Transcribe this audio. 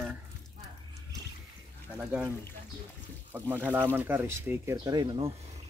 Talagang pag maghalaman ka, risk taker ka rin, ano?